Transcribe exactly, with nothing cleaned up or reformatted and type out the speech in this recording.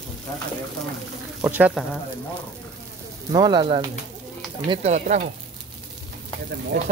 Horchata, ¿ah? No, la, la, la Mirta la trajo. Es de morro.